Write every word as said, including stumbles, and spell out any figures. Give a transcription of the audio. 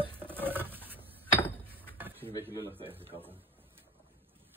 Misschien een beetje lullig tegen de katten.